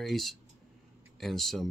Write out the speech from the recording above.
And some